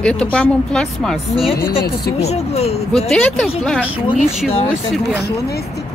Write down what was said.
Это, по-моему, пластмасса. Нет, это тоже вот это ничего себе. Глушеное стекло.